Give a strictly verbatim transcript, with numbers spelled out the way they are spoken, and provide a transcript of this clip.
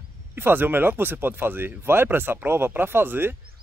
E fazer o melhor que você pode fazer. Vai para essa prova para fazer.